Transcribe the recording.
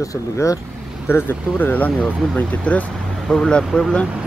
Es el lugar, 3 de octubre del año 2023, Puebla, Puebla.